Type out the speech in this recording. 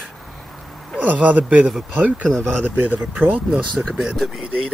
Well, I've had a bit of a poke and I've had a bit of a prod and I've stuck a bit of WD